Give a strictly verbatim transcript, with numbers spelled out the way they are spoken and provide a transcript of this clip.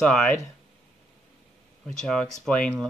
Side, which I'll explain.